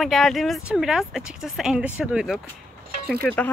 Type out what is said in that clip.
Geldiğimiz için biraz açıkçası endişe duyduk. Çünkü daha